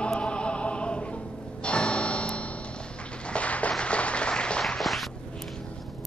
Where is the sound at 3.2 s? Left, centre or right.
Left; by 5.1 s centre.